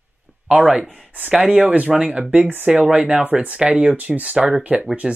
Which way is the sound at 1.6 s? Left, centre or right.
Right.